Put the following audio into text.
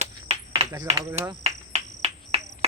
চাষিটা ভালো করে।